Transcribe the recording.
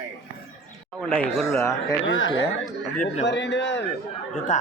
బాగున్నాయి గొర్రెలు. ఎట్లా చెప్పినావు? జత?